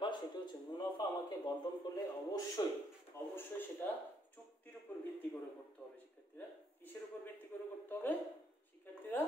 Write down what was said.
সেটা হচ্ছে মুনাফা আমাকে বন্টন করলে অবশ্যই অবশ্যই সেটা চুক্তির উপর ভিত্তি করে করতে হবে শিক্ষার্থীরা। কিসের উপর ভিত্তি করে করতে হবে শিক্ষার্থীরা?